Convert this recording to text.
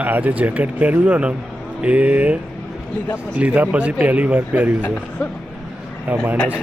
આ જે જેકેટ પહેર્યું છે ને, એ લીધા પછી પહેલી વાર પહેર્યું છે. આ માઇનસ.